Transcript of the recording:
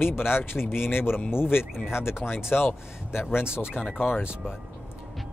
But actually being able to move it and have the clientele that rents those kind of cars. But.